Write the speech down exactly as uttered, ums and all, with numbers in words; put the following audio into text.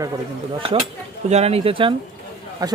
করে কিন্তু দর্শক। তো যারা নিতে চান।